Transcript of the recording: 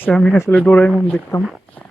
আমি আসলে ডোরাইমন দেখতাম।